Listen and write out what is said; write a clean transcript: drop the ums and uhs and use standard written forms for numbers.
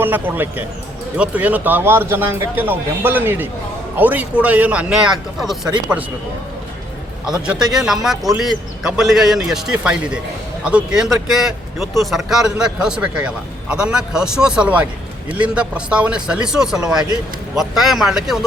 ಕೊಡಲಿಕ್ಕೆ ಇವತ್ತು ಏನು ತಳವಾರ ಜನಾಂಗಕ್ಕೆ ನಾವು ಬೆಂಬಲ ನೀಡಿ ಅವ್ರಿಗೆ ಕೂಡ ಏನು ಅನ್ಯಾಯ ಆಗ್ತದೆ ಅದು ಸರಿಪಡಿಸಬೇಕು. ಅದ್ರ ಜೊತೆಗೆ ನಮ್ಮ ಕೋಲಿ ಕಬ್ಬಲಿಗ ಏನು ST file ಇದೆ, ಅದು ಕೇಂದ್ರಕ್ಕೆ ಇವತ್ತು ಸರ್ಕಾರದಿಂದ ಕಳಿಸ್ಬೇಕಾಗ್ಯದ. ಅದನ್ನು ಕಳಿಸುವ ಸಲುವಾಗಿ, ಇಲ್ಲಿಂದ ಪ್ರಸ್ತಾವನೆ ಸಲ್ಲಿಸುವ ಸಲುವಾಗಿ ಒತ್ತಾಯ ಮಾಡಲಿಕ್ಕೆ ಒಂದು.